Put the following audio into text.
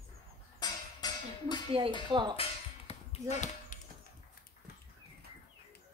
It must be 8 o'clock. Is it?